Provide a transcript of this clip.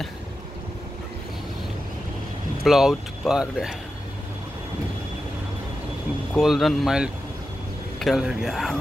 Blout bar, Golden Mile Galleria.